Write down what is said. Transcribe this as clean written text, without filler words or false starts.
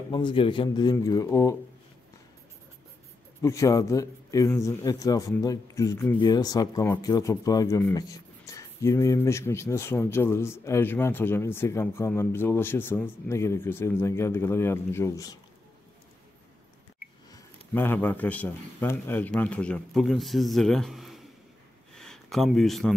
Yapmanız gereken dediğim gibi bu kağıdı evinizin etrafında düzgün bir yere saklamak ya da toprağa gömmek. 20-25 gün içinde sonucu alırız. Ercüment Hocam Instagram kanalından bize ulaşırsanız ne gerekiyorsa elimizden geldiği kadar yardımcı oluruz. Merhaba arkadaşlar, ben Ercüment Hocam. Bugün sizlere kan büyüsünü